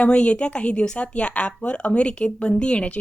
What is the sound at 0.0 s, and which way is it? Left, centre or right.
Speech, left.